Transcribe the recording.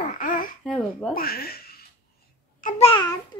হ্যাঁ বাবা।